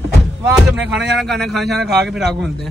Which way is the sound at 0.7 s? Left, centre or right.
Centre.